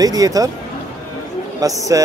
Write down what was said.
راديتر بس.